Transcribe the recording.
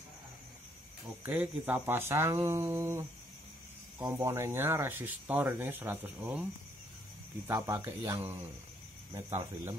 Oke, kita pasang komponennya resistor ini 100 ohm. Kita pakai yang metal film.